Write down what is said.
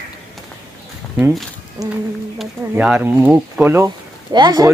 यार मुँह खोलो।